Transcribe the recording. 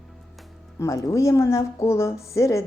Малюємо навколо середини.